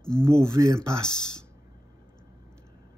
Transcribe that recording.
move enpas.